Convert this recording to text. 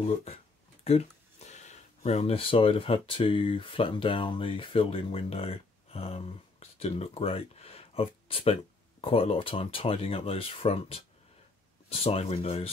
Look good. Round this side I've had to flatten down the filled in window because it didn't look great. I've spent quite a lot of time tidying up those front side windows.